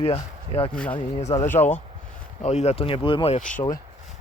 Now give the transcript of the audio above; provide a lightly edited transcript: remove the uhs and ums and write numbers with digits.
Jak mi na niej nie zależało, o ile to nie były moje pszczoły.